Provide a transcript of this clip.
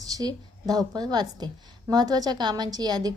धावपळ वाचते. महत्त्वाच्या कामांची यादी.